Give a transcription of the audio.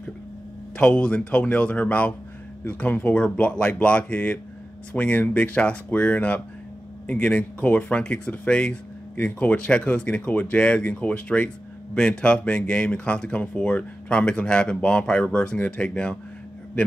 Toes and toenails in her mouth, just coming forward with her blockhead, swinging big shots, squaring up, and getting caught with front kicks to the face, getting caught with check hooks, getting caught with jabs, getting caught with straights, being tough, being game, and constantly coming forward, trying to make something happen. Bond probably reversing the takedown. Then